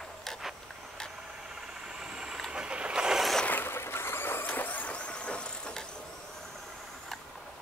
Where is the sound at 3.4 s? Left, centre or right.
Left; by 5.8 s centre.